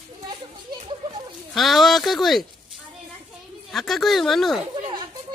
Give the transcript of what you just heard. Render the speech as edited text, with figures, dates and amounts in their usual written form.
అక్కకు అక్కకు మన్ను.